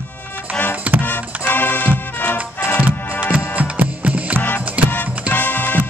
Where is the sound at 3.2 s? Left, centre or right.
Right.